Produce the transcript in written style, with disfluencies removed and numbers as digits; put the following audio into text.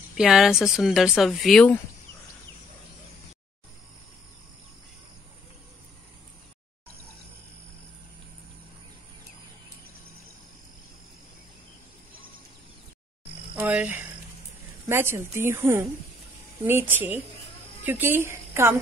प्यारा सा सुंदर सा व्यू। और मैं चलती हूँ नीचे क्योंकि काम।